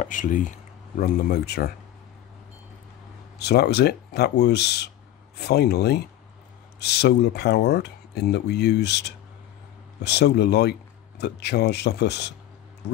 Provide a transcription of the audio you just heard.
Actually run the motor. So that was it. That was finally solar powered, in that we used a solar light that charged up a